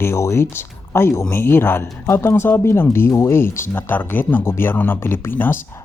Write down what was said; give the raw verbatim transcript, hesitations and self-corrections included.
D O H ay umiiral. At ang sabi ng D O H na target ng gobyerno ng Pilipinas.